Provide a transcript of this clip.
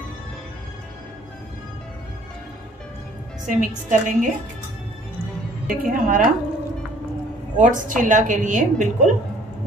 इसे मिक्स कर लेंगे। देखिए हमारा ओट्स चिल्ला के लिए बिल्कुल।